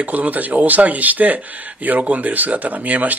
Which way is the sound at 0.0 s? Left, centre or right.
Right.